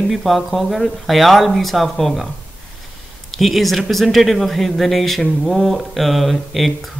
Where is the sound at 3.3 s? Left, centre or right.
Centre.